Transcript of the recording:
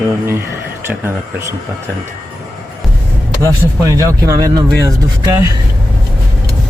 Siłowni czeka na pierwszym pacjenta. Zawsze w poniedziałki mam jedną wyjazdówkę.